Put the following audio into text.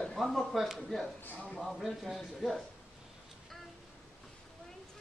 One more question, yes. I'm ready to answer, yes. One.